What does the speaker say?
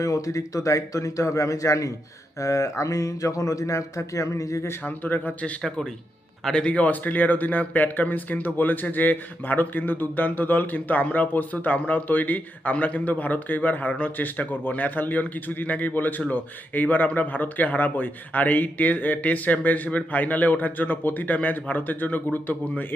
অতিরিক্ত দায়িত্ব নিতে হবে, আমি জানি। আমি যখন অধিনায়ক থাকি আমি নিজেকে শান্ত রাখার চেষ্টা করি। আর এদিকে অস্ট্রেলিয়ার অধিনায়ক প্যাট কামিন্স কিন্তু বলেছে যে ভারত কিন্তু দুর্দান্ত দল, কিন্তু আমরাও প্রস্তুত, আমরাও তৈরি, আমরা কিন্তু ভারতকে এইবার হারানোর চেষ্টা করব। ন্যাথান লিওন কিছুদিন আগেই বলেছিল এইবার আমরা ভারতকে হারাবই। আর এই টেস্ট চ্যাম্পিয়নশিপের ফাইনালে ওঠার জন্য প্রতিটা ম্যাচ ভারতের জন্য গুরুত্বপূর্ণ।